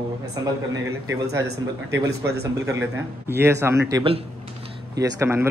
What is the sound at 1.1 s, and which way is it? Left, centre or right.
Speech, centre.